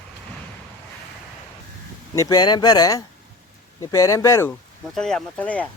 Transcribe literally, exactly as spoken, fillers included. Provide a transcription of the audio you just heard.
నీ పేరేం పేరే? నీ పేరేం పేరు? ముసలయ్య, ముసలయ్య.